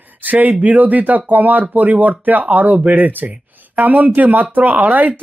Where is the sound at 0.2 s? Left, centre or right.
Right.